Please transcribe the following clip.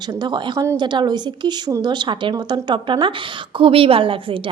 দেখো এখন যেটা লইছি কি সুন্দর শার্টের মতন টপটা না, খুবই ভালো লাগছে এটা।